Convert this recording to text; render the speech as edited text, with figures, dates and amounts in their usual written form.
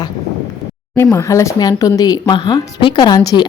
అని మహాలక్ష్మి అంటుంది. మహా స్పీకర్ ఆన్ చేయి.